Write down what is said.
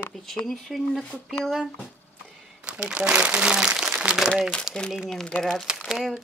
Печенье сегодня накупила. Это вот у нас называется ленинградское. Вот.